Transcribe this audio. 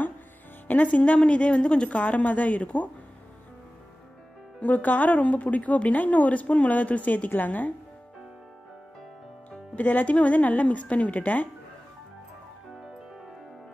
ஏன்னா சிந்தாமணி இதே வந்து கொஞ்சம் காரமாக தான் இருக்கும். உங்களுக்கு காரம் ரொம்ப பிடிக்கும் அப்படின்னா இன்னும் ஒரு ஸ்பூன் மிளகாத்தூள் சேர்த்திக்கலாங்க. இப்போ இது எல்லாத்தையுமே வந்து நல்லா மிக்ஸ் பண்ணி விட்டுட்டேன்.